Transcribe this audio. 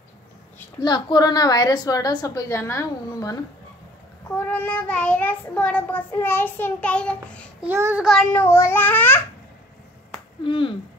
ल, कोरोना भाइरसबाट सबैजना हुनु भन। कोरोना भाइरसबाट बच्नलाई सेनिटाइजर युज गर्नु होला।